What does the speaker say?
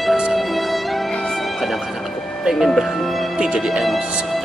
Rasa lelah. Kadang-kadang aku pengen berhenti jadi MC.